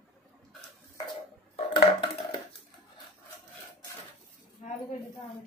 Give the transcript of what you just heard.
ఆలుగడ్డ.